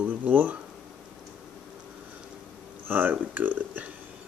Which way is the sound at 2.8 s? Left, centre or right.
Right.